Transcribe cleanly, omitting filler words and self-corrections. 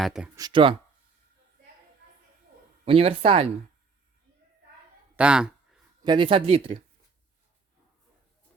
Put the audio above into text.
Що? Універсально. Та. 50 літрів.